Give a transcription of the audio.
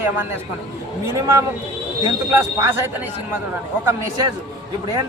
ఏమన్నా వేసుకోండి, minimum 10th class pass అయితేనే ఈ సినిమా చూడండి. ఒక మెసేజ్ ఇప్పుడు ఏం.